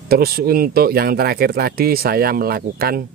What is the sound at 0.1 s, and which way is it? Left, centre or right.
Speech, right.